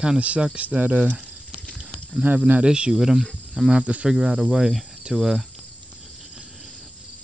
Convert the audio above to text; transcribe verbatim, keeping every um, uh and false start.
Kinda sucks that uh, I'm having that issue with them. I'm gonna have to figure out a way to uh,